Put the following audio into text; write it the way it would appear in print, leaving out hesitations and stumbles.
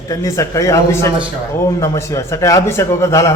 त्यांनी सकाळी अभिषेक, ओम नमः शिवाय. सकाळी अभिषेक वगैरे झाला.